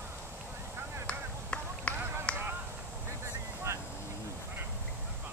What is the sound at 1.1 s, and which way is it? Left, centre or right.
Finger snapping, centre.